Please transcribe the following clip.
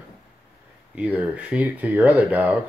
Either feed it to your other dogs.